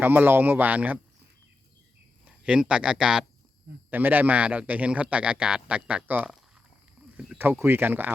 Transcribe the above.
เขามาลองเมื่อวานครับ เห็นตักอากาศ แต่ไม่ได้มาดอกแต่เห็นเขาตักอากาศ ตักก็ เขาคุยกันก็เอา